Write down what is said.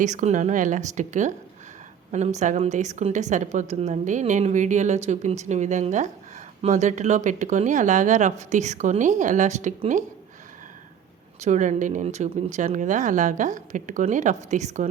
తీసుకున్నాను ఎలాస్టిక్. మనం సగం తీసుకుంటే సరిపోతుందండి. నేను వీడియోలో చూపించిన విధంగా మొదటిలో పెట్టుకొని అలాగా రఫ్ తీసుకొని ఎలాస్టిక్ని చూడండి, నేను చూపించాను కదా, అలాగా పెట్టుకొని రఫ్ తీసుకొని.